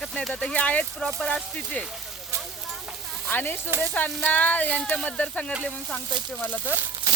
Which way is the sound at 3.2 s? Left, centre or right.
Left.